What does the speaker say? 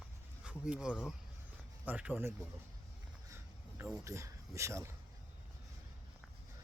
খুবই বড় পার্কটা, অনেক বড়, মোটামুটি বিশাল।